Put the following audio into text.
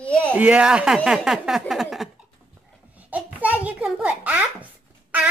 Yeah. Yeah. It said you can put apps.